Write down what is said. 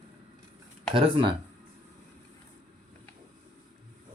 खरंच ना.